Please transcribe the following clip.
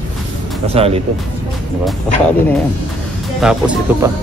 Kasali to. Diba? Kasali na yan. Tapos ito pa.